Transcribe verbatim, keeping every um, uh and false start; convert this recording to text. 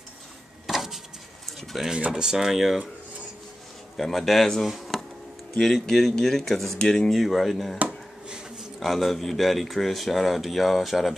So bam, got the Sanyo. Got my dazzle. Get it, get it, get it, because it's getting you right now. I love you, Daddy Chris. Shout out to y'all. Shout out to